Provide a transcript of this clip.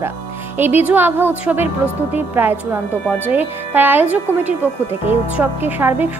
এই বিজু আভা উৎসবের প্রস্তুতি প্রায় চূড়ান্ত পর্যায়ে, তাই আয়োজক কমিটির পক্ষ থেকে এই উৎসবকে সার্বিক।